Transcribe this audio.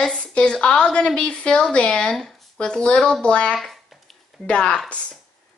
This is all going to be filled in with little black dots.